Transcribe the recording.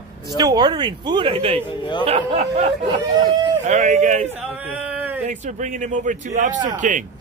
Still ordering food, I think. All right, guys. All right. Thanks for bringing him over to Lobster King.